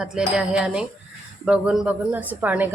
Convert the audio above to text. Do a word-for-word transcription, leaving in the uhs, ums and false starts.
घातलेले आहे आणि बघून बघून असे पाणी.